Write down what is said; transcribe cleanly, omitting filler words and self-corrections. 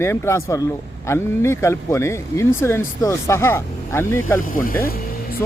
Name ట్రాన్స్ఫర్లు అన్నీ కలుపుకొని ఇన్సూరెన్స్తో సహా అన్నీ కలుపుకుంటే.